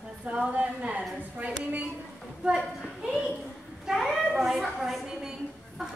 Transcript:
That's all that matters, right, Mimi? But pink fabric. Right, Mimi?